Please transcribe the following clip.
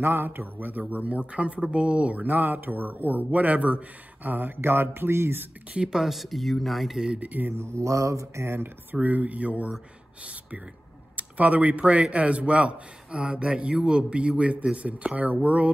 Not, or whether we're more comfortable or not, or whatever. God, please keep us united in love and through your Spirit. Father, we pray as well that you will be with this entire world.